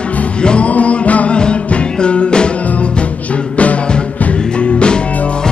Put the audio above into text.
You're not deep in love, but you gotta carry on.